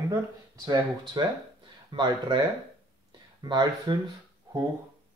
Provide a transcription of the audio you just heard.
100, 2 hoch 2 mal 3 mal 5 hoch